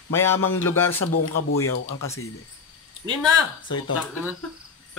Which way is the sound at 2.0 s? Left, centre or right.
Centre.